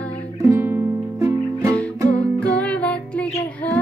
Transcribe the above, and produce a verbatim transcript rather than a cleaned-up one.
På golvet ligger.